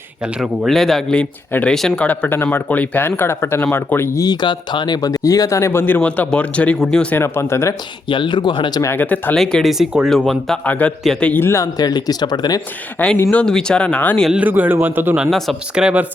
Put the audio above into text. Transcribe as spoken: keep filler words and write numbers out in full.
ಎಲ್ರಿಗೂ ಒಳ್ಳೇದಾಗಲಿ. And ration card ಅಪ್ಡೇಟನ್ನು ಮಾಡ್ಕೊಳ್ಳಿ, ಪ್ಯಾನ್ ಕಾರ್ಡ್ ಅಪ್ಡೇಟನ್ನು ಮಾಡ್ಕೊಳ್ಳಿ. ಈಗ ತಾನೇ ಬಂದು ಈಗ ತಾನೇ ಬಂದಿರುವಂಥ ಭರ್ಜರಿ ಗುಡ್ ನ್ಯೂಸ್ ಏನಪ್ಪ ಅಂತಂದರೆ, ಎಲ್ರಿಗೂ ಹಣ ಜಮೆ ಆಗುತ್ತೆ, ತಲೆ ಕೆಡಿಸಿಕೊಳ್ಳುವಂಥ ಅಗತ್ಯತೆ ಇಲ್ಲ ಅಂತ ಹೇಳಲಿಕ್ಕೆ ಇಷ್ಟಪಡ್ತೇನೆ. ಆ್ಯಂಡ್ ಇನ್ನೊಂದು ವಿಚಾರ ನಾನು ಎಲ್ರಿಗೂ ಹೇಳುವಂಥದ್ದು, ನನ್ನ ಸಬ್ಸ್ಕ್ರೈಬರ್ಸ್.